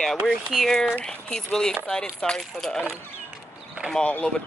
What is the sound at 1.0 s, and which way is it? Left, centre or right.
Speech, centre.